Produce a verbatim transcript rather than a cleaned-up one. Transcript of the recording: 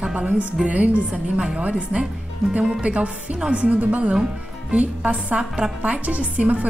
Balões grandes ali, maiores, né? Então, eu vou pegar o finalzinho do balão e passar pra parte de cima.